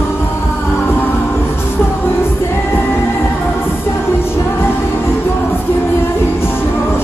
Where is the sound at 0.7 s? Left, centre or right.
Left.